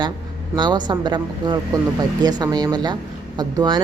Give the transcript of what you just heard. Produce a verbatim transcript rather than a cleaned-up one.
നവസംരംഭങ്ങൾക്കൊന്നും പറ്റിയ സമയമല്ല. അധ്വാനം.